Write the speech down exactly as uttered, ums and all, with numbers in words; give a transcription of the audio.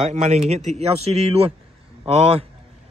Đấy, màn hình hiển thị lờ xê đê luôn. Rồi.